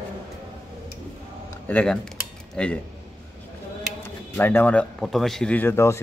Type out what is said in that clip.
এই দেখেন, এই যে লাইনটা আমার প্রথমে সিরিজে দেওয়া ছিল।